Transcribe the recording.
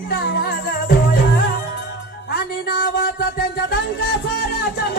डावाला गोळ्या आणि नावाचा त्यांच्या डंका साऱ्या.